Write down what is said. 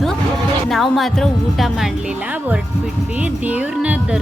ನಾವು ಮಾತ್ರ ಊಟ ಮಾಡಲಿಲ್ಲ, ಹೊರಟ್ಬಿಟ್ವಿ. ದೇವ್ರನ್ನ.